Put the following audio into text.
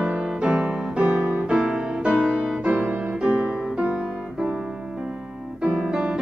(no speech)